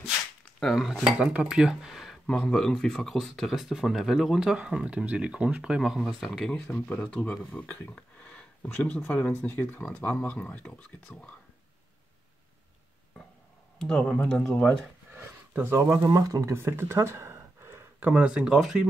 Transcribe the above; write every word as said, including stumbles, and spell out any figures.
Ähm, mit dem Sandpapier machen wir irgendwie verkrustete Reste von der Welle runter und mit dem Silikonspray machen wir es dann gängig, damit wir das drüber gewürgt kriegen. Im schlimmsten Falle, wenn es nicht geht, kann man es warm machen, aber ich glaube, es geht so. So, wenn man dann soweit das sauber gemacht und gefettet hat, kann man das Ding draufschieben.